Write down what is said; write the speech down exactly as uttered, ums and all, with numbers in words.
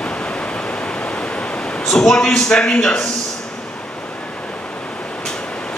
So what he is telling us?